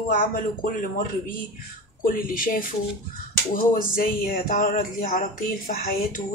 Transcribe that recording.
هو عمله، كل اللي مر بيه، كل اللي شافه، وهو إزاي تعرض لعراقيل في حياته.